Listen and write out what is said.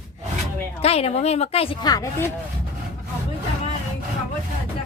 ใกล้นะบ่แม่นว่าใกล้สิขาดได้ติ เขาเพิ่งจะมาเลยเขาว่าจะ